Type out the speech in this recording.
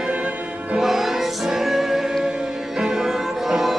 My Savior.